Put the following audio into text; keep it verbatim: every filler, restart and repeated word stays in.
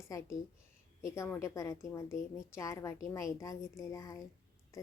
साठी एका मोठ्या परातीमध्ये मी चार वाटी मैदा घेतलेला आहे.